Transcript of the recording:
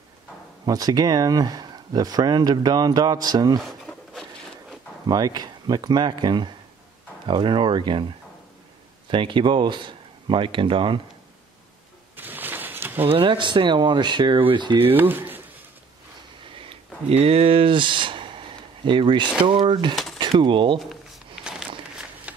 Once again, the friend of Don Dotson, Mike McMacken, out in Oregon. Thank you both, Mike and Don. Well, the next thing I want to share with you is a restored tool.